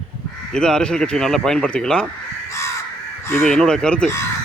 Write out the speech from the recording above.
இதை அரசியல் கட்சிகள் நல்லா பயன்படுத்திக்கலாம். இது என்னோடய கருத்து.